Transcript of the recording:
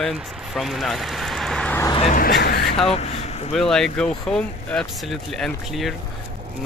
From another. And how will I go home? Absolutely unclear.